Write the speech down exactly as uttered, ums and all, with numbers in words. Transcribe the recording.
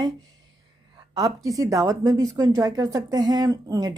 आप किसी दावत में भी इसको एंजॉय कर सकते हैं।